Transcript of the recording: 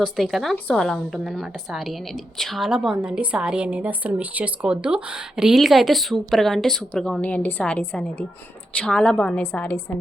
వస్తాయి కదా, సో అలా ఉంటుందన్నమాట శారీ అనేది. చాలా బాగుందండి శారీ అనేది, అసలు మిస్ చేసుకోవద్దు. రియల్గా అయితే సూపర్గా అంటే సూపర్గా ఉన్నాయండి శారీస్ అనేది. చాలా బాగున్నాయి శారీస్.